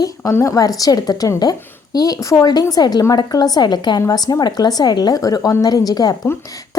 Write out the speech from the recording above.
ഒന്ന് വരച്ചെടുത്തിട്ടുണ്ട്. ഈ ഫോൾഡിങ് സൈഡിൽ, മടക്കുള്ള സൈഡിൽ, ക്യാൻവാസിന്റെ മടക്കുള്ള സൈഡിൽ ഒരു 1.5 ഇഞ്ച് ഗ്യാപ്പും.